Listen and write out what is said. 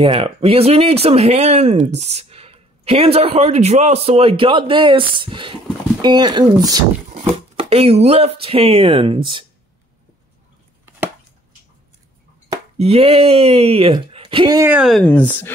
Yeah, because we need some hands. Hands are hard to draw, so I got this. And a left hand. Yay! Hands!